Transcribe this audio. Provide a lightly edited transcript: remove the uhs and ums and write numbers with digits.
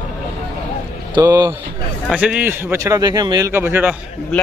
तो अच्छा जी, बछड़ा देखें, मेल का बछड़ा, ब्लैक।